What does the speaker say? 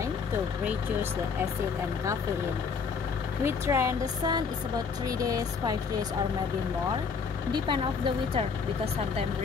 To reduce the acid and caffeine. We dry in the sun is about 3 days, 5 days, or maybe more, depend of the weather, because sometimes.